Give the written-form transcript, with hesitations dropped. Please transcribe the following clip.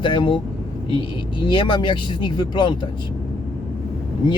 Systemu i nie mam jak się z nich wyplątać. Nie.